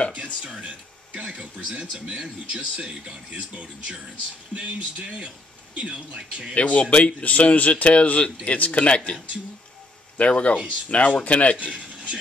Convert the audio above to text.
Get started. Geico presents a man who just saved on his boat insurance. Name's Dale. You know, like It will beep as soon as it tells it it's connected. There we go. Now we're connected.